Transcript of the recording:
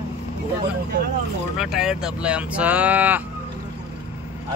पूर्ण टायर दबलाय आमचा.